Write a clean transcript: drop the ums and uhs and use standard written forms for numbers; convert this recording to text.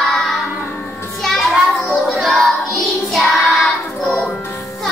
Dziadku, drogi dziadku,